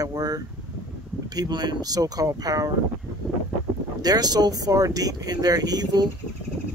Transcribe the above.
Word, the people in so-called power, they're so far deep in their evil.